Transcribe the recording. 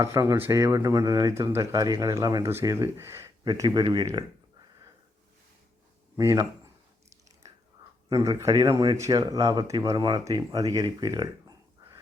மாற்றங்கள் செய்ய வேண்டும் என்று நினைத்திருந்த காரியங்கள் எல்லாம் என்று செய்து வெற்றி பெறுவீர்கள். மீனம், இன்று கடின முயற்சியால் லாபத்தையும் வருமானத்தையும் அதிகரிப்பீர்கள்.